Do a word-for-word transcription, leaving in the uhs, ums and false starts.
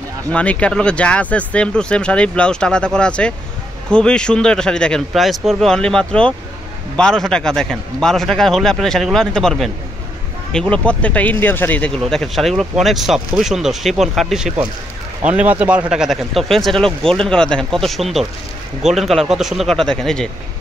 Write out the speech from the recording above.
মানে ক্যাটালগে যা আছে same to same sari, ব্লাউজটা আলাদা করা আছে। খুবই সুন্দর একটা শাড়ি দেখেন, প্রাইস পড়বে অনলি মাত্র বারোশো টাকা। দেখেন বারোশো টাকা হলে আপনারা এই শাড়িগুলো নিতে পারবেন। এগুলো প্রত্যেকটা ইন্ডিয়ান শাড়ি, এগুলো দেখেন শাড়িগুলো অনেক সফট, খুবই সুন্দর, শিপন, খাড্ডি শিপন, অনলি মাত্র বারোশো টাকা। দেখেন তো ফ্রেন্ডস, এটা হলো গোল্ডেন কালার, দেখেন কত সুন্দর গোল্ডেন কালার, কত সুন্দর কালারটা দেখেন। এই যে।